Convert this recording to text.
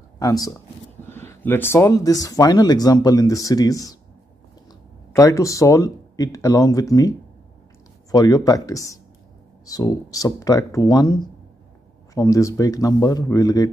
answer. Let's solve this final example in this series. Try to solve it along with me for your practice. So subtract 1 from this big number, we will get